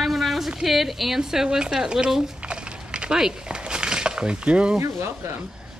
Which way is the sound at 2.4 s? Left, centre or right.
Right.